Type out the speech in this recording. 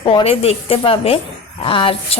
পরে দেখতে পাবে। আর।